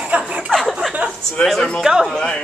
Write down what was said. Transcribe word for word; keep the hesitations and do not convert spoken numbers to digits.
So there's our multiple iron.